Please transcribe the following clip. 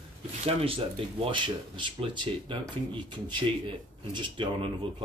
If you damage that big washer and split it, don't think you can cheat it and just go on another